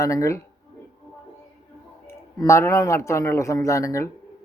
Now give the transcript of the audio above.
മരണം നടത്താനുള്ള സംവിധാനങ്ങൾ.